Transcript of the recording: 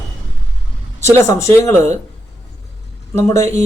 ചില സംശയങ്ങൾ നമ്മുടെ ഈ